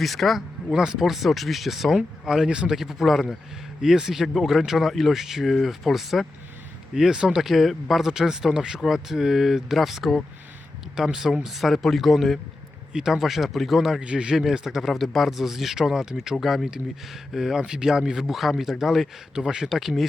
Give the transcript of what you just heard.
U nas w Polsce oczywiście są, ale nie są takie popularne. Jest ich jakby ograniczona ilość w Polsce. Są takie bardzo często, na przykład Drawsko, tam są stare poligony i tam właśnie na poligonach, gdzie ziemia jest tak naprawdę bardzo zniszczona tymi czołgami, tymi amfibiami, wybuchami i tak dalej, to właśnie takie miejsce.